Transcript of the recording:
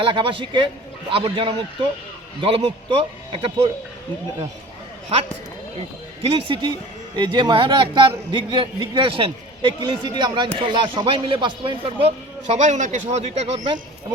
এলাকাবাসীকে আবর্জনা মুক্ত, জলমুক্ত একটা হাট ক্লিন সিটি, এই যে মহেরা একটার ডিক্লারেশন, এই ক্লিন সিটি আমরা ইনশাল্লাহ সবাই মিলে বাস্তবায়ন করব। সবাই ওনাকে সহযোগিতা করবেন।